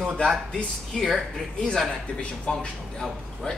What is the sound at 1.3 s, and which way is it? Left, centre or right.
A man's voice, centre.